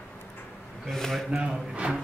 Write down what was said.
Because right now it's not.